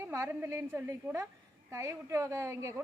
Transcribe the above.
மருந்துலேன்னு சொல்லி கூட கைவிட்டு இங்கே கூட.